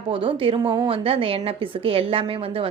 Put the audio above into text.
போதும், திரும்பவும் வந்து அந்த எண்ணெய் பிசுக்கு எல்லாமே வந்து.